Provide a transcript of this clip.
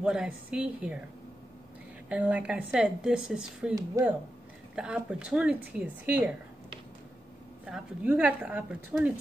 What I see here. And like I said, this is free will. The opportunity is here. You got the opportunity.